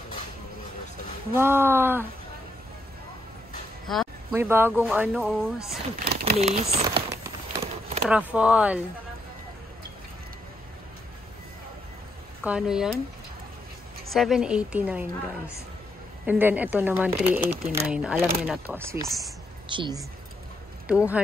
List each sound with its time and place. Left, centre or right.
1.3 s speech: centre
3.8 s a sound: centre
4.4 s speech: centre
6.0 s a sound: right
6.3 s speech: right
7.5 s clip-clop: right
8.1 s speech: centre
12.4 s speech: centre
14.1 s speech: centre
20.8 s speech: centre